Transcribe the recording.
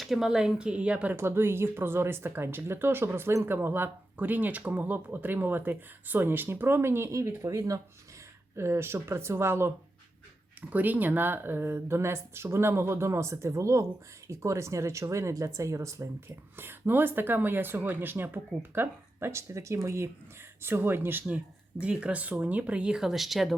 Маленькі, і я перекладу її в прозорий стаканчик, для того, щоб рослинка могла, коріннячко могло б отримувати сонячні промені і, відповідно, щоб працювало коріння, щоб вона могло доносити вологу і корисні речовини для цієї рослинки. Ну, ось така моя сьогоднішня покупка. Бачите, такі мої сьогоднішні дві красуні приїхали ще до.